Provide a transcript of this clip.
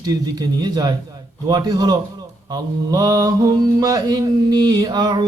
দিকে নিয়ে যায়। দোয়াটি হলো, আল্লাহুম্মা ইন্নী।